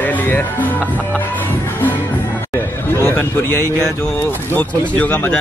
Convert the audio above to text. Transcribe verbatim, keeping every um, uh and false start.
लिए। वो कनपुरिया ही क्या जो मुफ्त की चीज़ों का मजा।